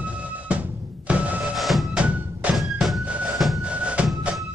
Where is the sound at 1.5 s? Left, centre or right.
Centre.